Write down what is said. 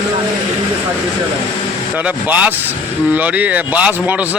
তাহলে bus, lorry, bus, motor.